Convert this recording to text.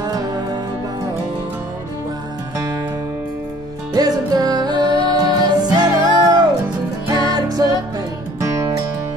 All the while. As the dust settles in the attics of pain.